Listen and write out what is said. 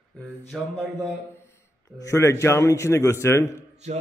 Camları da Şöyle caminin içini gösterelim.